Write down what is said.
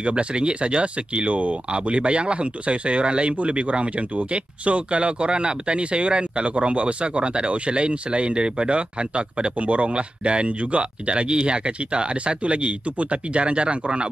RM13 saja sekilo. Boleh bayanglah untuk sayur-sayuran lain pun lebih kurang macam tu, okey. So kalau korang nak bertani sayuran, kalau korang buat besar, korang tak ada option lain selain daripada hantar kepada pemborong lah. Dan juga kejap lagi yang akan cerita ada satu lagi, itu pun tapi jarang-jarang korang nak.